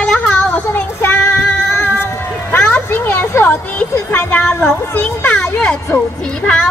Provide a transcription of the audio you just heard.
大家好，我是林湘。然后今年是我第一次参加龙兴大悦主题趴。